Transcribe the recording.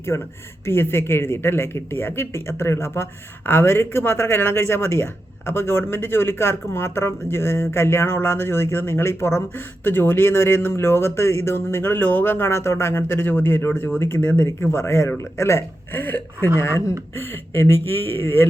PSC ഒക്കെ എഴുതിയിട്ടല്ലേ, കിട്ടിയാ കിട്ടി, അത്രയേ ഉള്ളൂ. അപ്പോൾ അവർക്ക് മാത്രം കല്യാണം കഴിച്ചാൽ മതിയാ? അപ്പോൾ ഗവൺമെൻറ് ജോലിക്കാർക്ക് മാത്രം കല്യാണം ഉള്ളതെന്ന് ചോദിക്കുന്നത് നിങ്ങൾ ഈ പുറത്ത് ജോലി ചെയ്യുന്നവരെയൊന്നും ലോകത്ത് ഇതൊന്നും നിങ്ങൾ ലോകം കാണാത്തതുകൊണ്ട് അങ്ങനത്തെ ഒരു ചോദ്യം എന്നോട് ചോദിക്കുന്നതെന്ന് എനിക്ക് പറയാനുള്ളൂ, അല്ലേ? എനിക്ക്.